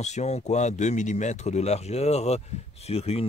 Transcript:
Quoi, 2 mm de largeur sur une